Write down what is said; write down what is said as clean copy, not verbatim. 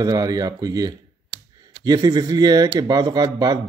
नज़र आ रही है आपको। ये सिर्फ इसलिए है कि बाज़ औक़ात बाज़।